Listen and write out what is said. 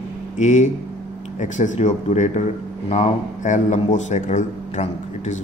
A, accessory obturator, now L, lumbosacral trunk. It is